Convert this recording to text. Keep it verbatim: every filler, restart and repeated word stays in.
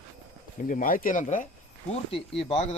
ನಿಮಗೆ ಮಾಹಿತಿ ಏನಂದ್ರೆ, ಪೂರ್ತಿ ಈ ಭಾಗದ.